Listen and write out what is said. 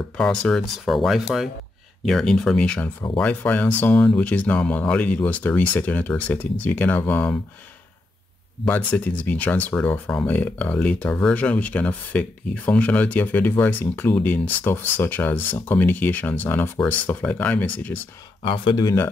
Passwords for Wi-Fi, your information for Wi-Fi and so on, which is normal. All it did was to reset your network settings. You can have bad settings being transferred off from a later version, which can affect the functionality of your device, including stuff such as communications and of course stuff like iMessages. After doing that,